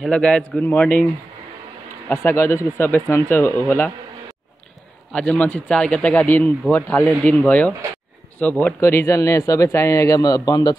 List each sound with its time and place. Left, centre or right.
0.1 s a man's voice: centre
2.0 s speech: left
5.1 s a man's voice: centre
8.8 s a man's voice: left